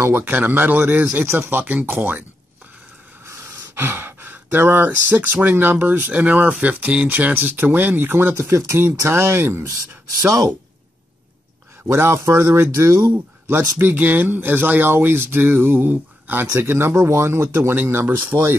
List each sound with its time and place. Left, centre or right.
0.1 s speech: right
1.2 s speech: right
1.5 s speech: right
3.7 s speech: right
8.5 s speech: right
8.8 s speech: right
11.9 s speech: right
13.9 s speech: right
17.1 s speech: right
17.8 s speech: right